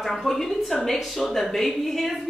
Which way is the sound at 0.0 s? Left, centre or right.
Centre.